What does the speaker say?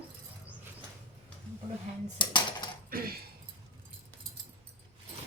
ఇప్పుడు హ్యాండ్స్.